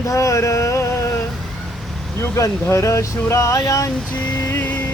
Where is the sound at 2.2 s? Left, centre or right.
Left.